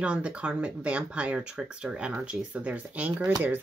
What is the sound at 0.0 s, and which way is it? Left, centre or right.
Speech, right.